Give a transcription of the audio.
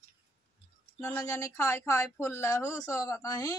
दोनों जने खाए खाए फुल लहू सोवत ही।